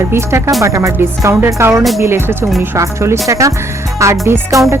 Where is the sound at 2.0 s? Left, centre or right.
Right.